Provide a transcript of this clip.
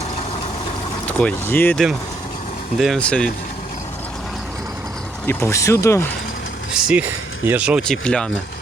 Тако їдемо, дивимося. І повсюду всіх є жовті плями.